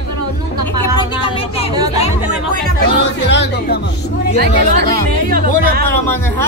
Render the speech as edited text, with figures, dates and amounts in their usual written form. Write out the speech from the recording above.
Pero nunca Es que prácticamente usted es muy buena persona. Quiero decir algo, cama. Julio, para manejar.